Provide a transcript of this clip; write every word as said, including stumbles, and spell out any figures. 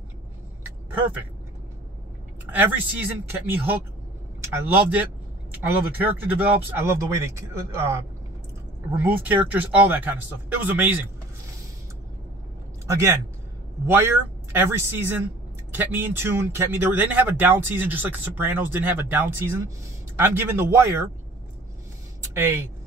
Perfect. Every season kept me hooked. I loved it. I love the character develops. I love the way they uh, remove characters, all that kind of stuff. It was amazing. Again, Wire, every season kept me in tune, kept me there. They didn't have a down season, just like The Sopranos didn't have a down season. I'm giving The Wire a